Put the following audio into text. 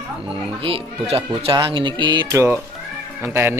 Iki bocah-bocah ngene iki do ngenteni.